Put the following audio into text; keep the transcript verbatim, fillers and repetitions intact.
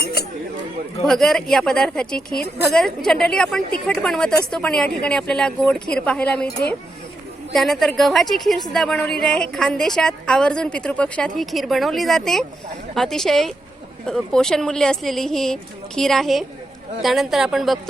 भगर या पदार्थाची खीर. भगर जनरली आपण तिखट बनवत असतो, पण या ठिकाणी आपल्याला गोड खीर पाहायला मिळते. त्यानंतर गव्हाची खीर सुद्धा बनवलेली आहे. खानदेशात आवर्जून पितृपक्षात ही खीर बनवली जाते. अतिशय अ, पोषणमूल्य असलेली ही खीर आहे. त्यानंतर आपण बघतो.